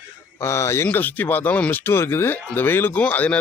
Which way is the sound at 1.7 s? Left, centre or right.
Left.